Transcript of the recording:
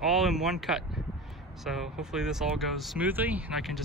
All in one cut. So hopefully this all goes smoothly and I can just